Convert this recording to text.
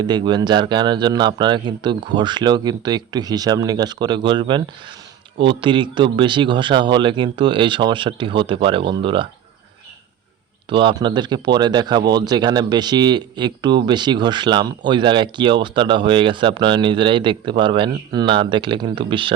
দেখবেন, যার কারণের জন্য আপনারা কিন্তু ঘষলেও কিন্তু একটু হিসাব নিকাশ করে ঘষবেন। অতিরিক্ত বেশি ঘষা হলে কিন্তু এই সমস্যাটি হতে পারে বন্ধুরা। তো আপনাদেরকে পরে দেখাবো যেখানে একটু বেশি ঘষলাম ওই জায়গায় কি অবস্থাটা হয়ে গেছে, আপনারা নিজেরাই দেখতে পারবেন, না দেখলে কিন্তু বিশ্বাস।